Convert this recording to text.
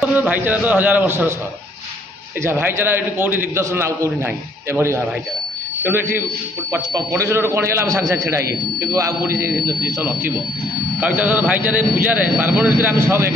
ଭାଇଚାରା ତ ହଜାର ବର୍ଷର ସହର। ଏ ଯାହା ଭାଇଚାରା ଏଠି କେଉଁଠି ଦିଗ୍ଦର୍ଶନ ଆଉ କେଉଁଠି ନାହିଁ ଏଭଳି ଭାଇଚାରା। ତେଣୁ ଏଠି ପଡ଼ୋଶୀର ଗୋଟେ କ'ଣ ହେଇଗଲା, ଆମେ ସାଙ୍ଗେ ସାଙ୍ଗେ ଛିଡ଼ା ହେଇଯାଇଥିବୁ, କିନ୍ତୁ ଆଉ କେଉଁଠି ସେ ଜିନିଷ ନଥିବ। କବିତା ଭାଇଚାରା ପୂଜାରେ ପାର୍ବଣ ରୀତିରେ ଆମେ ସବୁ।